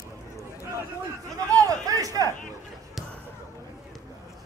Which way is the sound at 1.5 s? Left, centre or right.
Right.